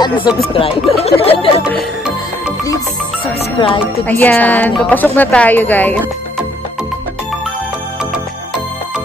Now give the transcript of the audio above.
Unsubscribe. Please subscribe to this channel. Ayan, Papasok na tayo, guys.